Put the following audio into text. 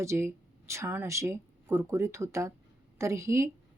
भजे छान असे कुरकुरीत होतात. तर ही.